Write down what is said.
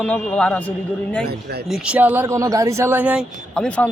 কোনো ভাড়া চুরি করি নাই, রিক্সাওয়ালার কোনো গাড়ি চালাই নাই। আমি।